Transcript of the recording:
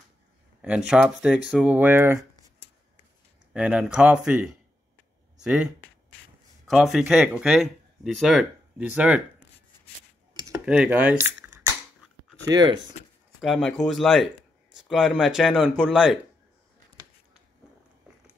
And chopstick, silverware, and then coffee. See? Coffee cake, okay? Dessert, dessert. Okay, guys. Cheers. Subscribe my Coors Light. Subscribe to my channel and put like.